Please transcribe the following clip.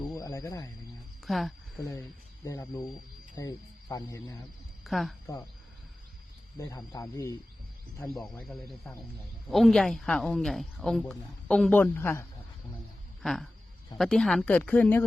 รู้อะไรก็ได้อะไรเงี้ยครับ ค่ะ ก็เลยได้รับรู้ได้ฝันเห็นนะครับ ค่ะ ก็ได้ทำตามที่ท่านบอกไว้ก็เลยได้สร้างองค์ใหญ่นะ องค์ใหญ่ค่ะ องค์ใหญ่ องค์ บนนะ องค์บนค่ะ ครับตรงนั้นนะ ค่ะ ครับ ปาฏิหาริย์เกิดขึ้นเนี่ย